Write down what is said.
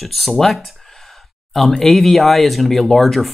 Select. AVI is going to be a larger